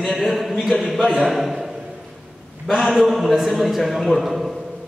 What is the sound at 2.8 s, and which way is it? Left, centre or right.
A man's voice, centre.